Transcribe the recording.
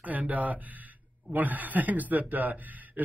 And one of the things that